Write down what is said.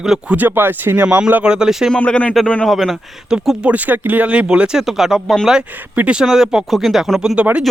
এগুলো খুঁজে পায়, সেই নিয়ে মামলা করে, তাহলে সেই মামলা কেন এন্টারটেনমেন্ট হবে না? তো খুব পরিষ্কার ক্লিয়ারলি বলেছে। তো কাট অফ মামলায় পিটিশনারদের পক্ষ কিন্তু এখনও পর্যন্ত ভারী।